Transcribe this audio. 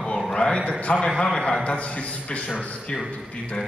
Ball, right? The Kamehameha, that's his special skill to beat.